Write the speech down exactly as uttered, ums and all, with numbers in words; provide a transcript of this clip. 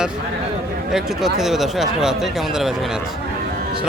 একটু তথ্য দেবে দর্শক, আজকে বাজার থেকে কেমন দরে বেচা কেনা আছে।